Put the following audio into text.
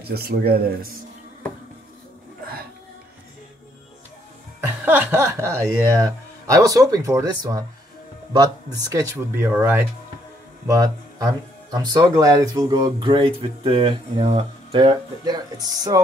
Just look at this. Yeah, I was hoping for this one, but the sketch would be alright. But I'm so glad it will go great with the, you know, there it's so.